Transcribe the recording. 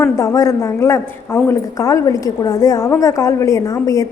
தவம் இருந்தாங்கள்ல, அவங்களுக்கு கால் வலிக்கக்கூடாது, அவங்க கால் வலியை நாம்.